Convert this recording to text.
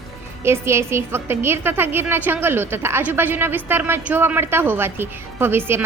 એશિયાઈ સિંહ ફક્ત ગીર તથા ગીરના જંગલો તથા આજુબાજુના વિસ્તારમાં જ જોવા મળતા હોવાથી ભવિષ્યમાં.